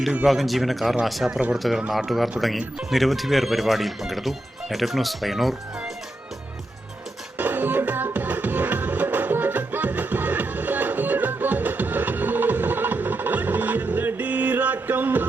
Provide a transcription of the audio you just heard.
വിഭാഗം ജീവനക്കാർ, ആശാപ്രവർത്തകർ, നാട്ടുകാർ തുടങ്ങി നിരവധി പേർ പരിപാടിയിൽ പങ്കെടുത്തു. Network news, Payyanur.